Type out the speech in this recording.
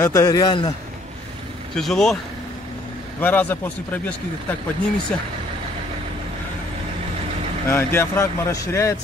Это реально тяжело. Два раза после пробежки так поднимешься. Диафрагма расширяется.